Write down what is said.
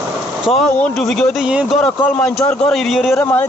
Só uún dhufi giyói de iín gór ókkol, maincór gór eri eri ere mani